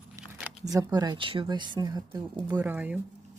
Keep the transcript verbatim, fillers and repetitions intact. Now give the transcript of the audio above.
Заперечую весь негатив, убираю.